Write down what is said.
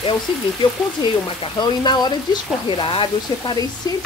É o seguinte, eu cozinhei o macarrão e na hora de escorrer a água eu separei sempre.